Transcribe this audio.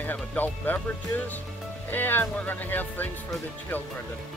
Have adult beverages, and we're going to have things for the children.